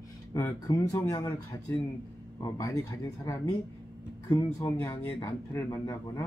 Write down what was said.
금성향을 많이 가진 사람이 금성향의 남편을 만나거나.